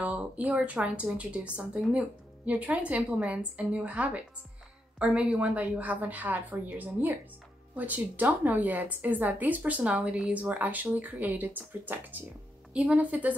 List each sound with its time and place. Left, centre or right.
0.0 s a woman's voice: right